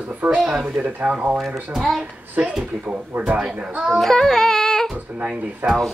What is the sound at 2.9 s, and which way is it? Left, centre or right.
Speech, right.